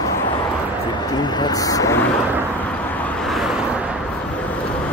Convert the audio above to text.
Could do have some.